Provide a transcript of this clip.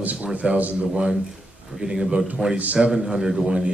Was 4,000 to 1. We're getting about 2,700 to 1.